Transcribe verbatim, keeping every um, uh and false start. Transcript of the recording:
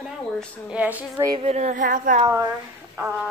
An hour or so. Yeah, she's leaving in a half hour. Uh,